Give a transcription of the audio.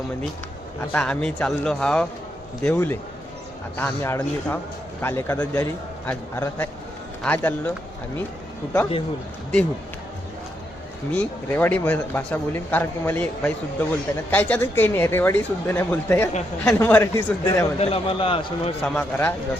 मध्ये आता आम्ही चाललो हाव देहुले. आता आम्ही आळंदीत हाव. काल एकादश झाली, आज बारस आहे. आज चाललो आम्ही कुठं? देहुल. देहूल. मी रेवाडी भाषा बोलीन, कारण की मला बाई शुद्ध बोलता नाही. कायच्यातच काही नाही, रेवाडी शुद्ध नाही बोलता येत आणि मराठी शुद्ध नाही बोलता. आम्हाला क्षमा करा.